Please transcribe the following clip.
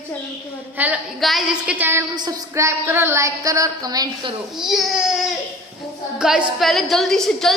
Hello guys, इसके channel को subscribe करो, लाइक करो और कमेंट करो। ये गाइस पहले जल्दी से जल्दी।